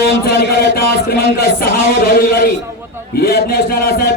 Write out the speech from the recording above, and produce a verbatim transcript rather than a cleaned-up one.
दोनचा निकाल आहे. तास क्रमांक सहा वर धावलेली गाडी यज्ञेश नानासाहेब.